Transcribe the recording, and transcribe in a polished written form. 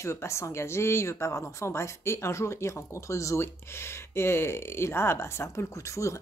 Il veut pas s'engager, il veut pas avoir d'enfant, bref. Et un jour, il rencontre Zoé. Et là, bah, c'est un peu le coup de foudre.